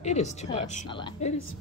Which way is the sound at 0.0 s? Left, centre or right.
Left.